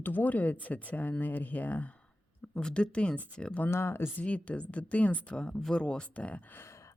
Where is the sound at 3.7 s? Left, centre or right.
Left.